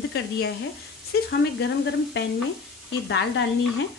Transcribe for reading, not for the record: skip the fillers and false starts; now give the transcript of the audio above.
कर दिया है। सिर्फ हमें गरम गरम पैन में ये दाल डालनी है।